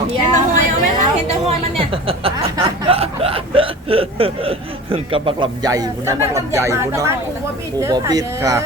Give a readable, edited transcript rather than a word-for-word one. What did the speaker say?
เห็นแต่หอยเอาไหมคะ เห็นแต่หอยมันเนี่ย กับบักลำไยพุ้นเนาะ บักลำไยพุ้นเนาะ ภูบ่บิดค่ะ